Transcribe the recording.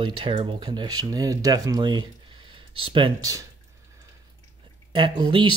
Terrible condition. It definitely spent at least